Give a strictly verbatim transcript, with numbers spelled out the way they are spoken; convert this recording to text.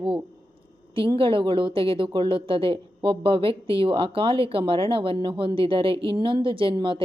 ತಿಂಗಳುಗಳು ತೆಗೆದುಕೊಳ್ಳುತ್ತದೆ. ಒಬ್ಬ ವ್ಯಕ್ತಿಯು ಅಕಾಲಿಕ ಮರಣವನ್ನು ಹೊಂದಿದರೆ ಇನ್ನೊಂದು ಜನ್ಮ.